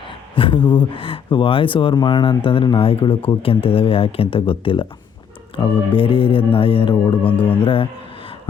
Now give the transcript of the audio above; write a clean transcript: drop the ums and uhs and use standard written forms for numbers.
Voice over ಮಾಡೋಣ ಅಂತಂದರೆ ನಾಯಿಗಳು ಕೂಗ್ಕೊಂತಿದ್ದಾವೆ, ಯಾಕೆ ಅಂತ ಗೊತ್ತಿಲ್ಲ. ಅವು ಬೇರೆ ಏರಿಯಾದ ನಾಯಿ ಏನಾರು ಓಡಿ ಬಂದವು ಅಂದರೆ.